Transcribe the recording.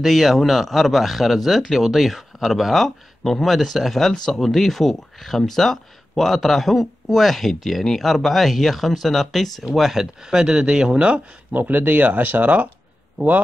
لدي هنا 4 خرزات، لأضيف 4. Donc ماذا سأفعل؟ سأضيف 5 وأطرح 1، يعني 4 هي 5 ناقص 1. ماذا لدي هنا؟ Donc لدي 10.